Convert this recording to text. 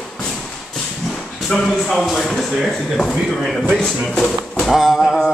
Some of these houses like this, they actually have a meter in the basement, but.